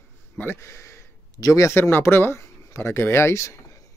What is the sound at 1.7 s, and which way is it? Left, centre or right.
Speech, left.